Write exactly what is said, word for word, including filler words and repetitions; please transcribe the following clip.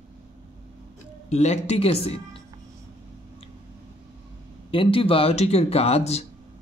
Lactic acid. অ্যান্টিবায়োটিকের কাজ।